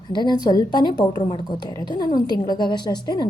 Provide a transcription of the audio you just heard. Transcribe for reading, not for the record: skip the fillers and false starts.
ಅಂದರೆ ನಾನು ಸ್ವಲ್ಪನೇ ಪೌಡ್ರು ಮಾಡ್ಕೋತಾ ಇರೋದು. ನಾನು ಒಂದು ತಿಂಗಳಿಗಾಗಷ್ಟೇ ನಾನು.